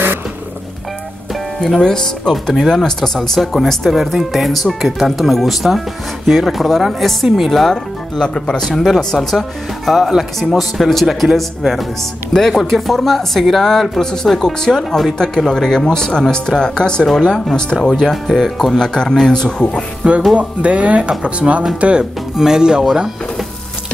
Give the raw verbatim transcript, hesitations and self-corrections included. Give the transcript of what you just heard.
Y una vez obtenida nuestra salsa con este verde intenso que tanto me gusta, y recordarán, es similar la preparación de la salsa a la que hicimos de los chilaquiles verdes. De cualquier forma, seguirá el proceso de cocción ahorita que lo agreguemos a nuestra cacerola, nuestra olla eh, con la carne en su jugo. Luego de aproximadamente media hora,